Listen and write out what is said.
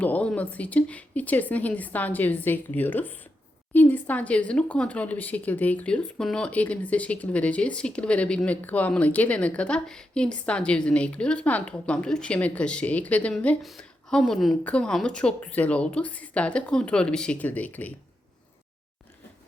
Olması için içerisine Hindistan cevizi ekliyoruz. Hindistan cevizini kontrollü bir şekilde ekliyoruz. Bunu elimize şekil vereceğiz. Şekil verebilmek kıvamına gelene kadar Hindistan cevizini ekliyoruz. Ben toplamda 3 yemek kaşığı ekledim ve hamurun kıvamı çok güzel oldu. Sizler de kontrollü bir şekilde ekleyin.